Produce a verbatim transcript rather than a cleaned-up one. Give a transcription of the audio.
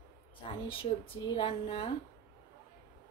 Chinese সবজি রান্না।